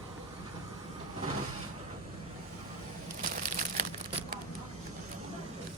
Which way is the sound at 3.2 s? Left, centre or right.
Right.